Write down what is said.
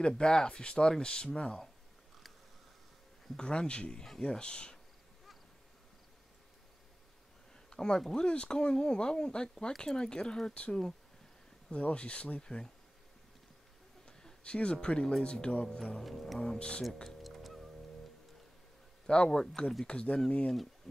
A bath. You're starting to smell. Grungy, yes. I'm like, what is going on? Why can't I get her to... I was like, oh, she's sleeping. She is a pretty lazy dog, though. I'm sick. That'll work good because then me and